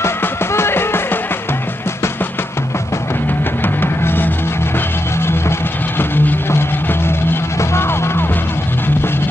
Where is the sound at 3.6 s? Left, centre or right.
Left.